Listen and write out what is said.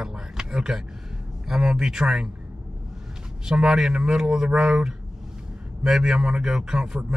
Cadillac. Okay, I'm going to be trained. Somebody in the middle of the road, maybe I'm going to go comfort.